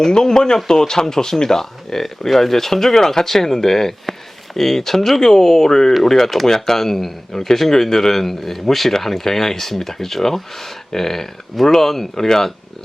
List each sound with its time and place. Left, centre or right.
0.0 s speech: left
5.2 s speech: centre